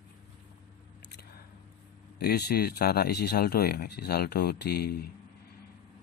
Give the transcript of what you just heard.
Cara isi saldo ya, isi saldo di.